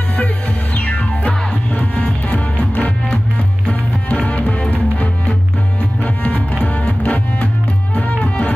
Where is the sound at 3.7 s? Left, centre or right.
Left.